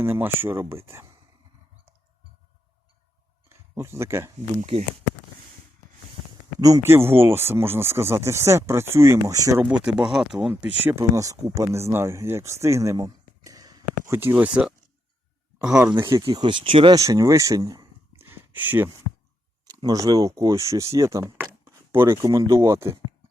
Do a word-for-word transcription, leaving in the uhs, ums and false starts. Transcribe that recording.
Нема що робити. Ну, це таке думки. Думки вголос, можна сказати. Все, працюємо, ще роботи багато, вон підщепи у нас купа, не знаю, як встигнемо. Хотілося гарних якихось черешень, вишень ще. Можливо, в когось щось є там порекомендувати.